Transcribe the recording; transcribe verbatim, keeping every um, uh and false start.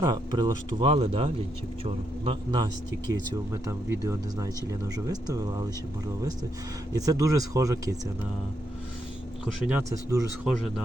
Прилаштували, да, Лінчик, вчора? На Насті кицю. Ми там відео, не знаю, чи Лена вже виставила, але ще можливо виставить. І це дуже схожа киця на кошеня, це дуже схоже на.